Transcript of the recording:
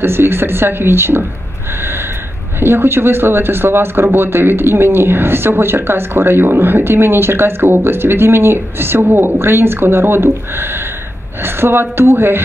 В своїх серцях вічно. Я хочу висловити слова скорботи від імені всього Черкаського району, від імені Черкаської області, від імені всього українського народу. Слова туги.